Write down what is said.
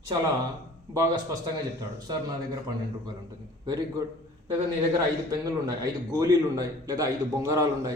చాలా బాగా స్పష్టంగా చెప్తాడు. సార్ నా దగ్గర 12 రూపాయలు ఉంటుంది. Very good. లేదా నీ దగ్గర 5 పెన్నులు ఉన్నాయి, 5 గోళీలు ఉన్నాయి, లేదా 5 బొంగరాలు ఉన్నాయి.